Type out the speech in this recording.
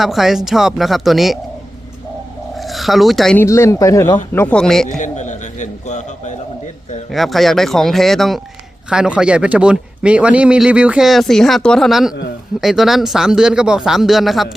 ครับใครชอบนะครับตัวนี้ ถ้ารู้ใจนี่เล่นไปเถอะเนาะนกพวกนี้ เล่นไปเลยเห็นกลัวเข้าไปแล้วมันดิ้นไป นะครับใครอยากได้ของแท้ต้องค่ายนกเขาใหญ่เพชรบูรณ์มีวันนี้มีรีวิวแค่4-5ตัวเท่านั้น ไอตัวนั้น 3 เดือนก็บอก 3 เดือนนะครับ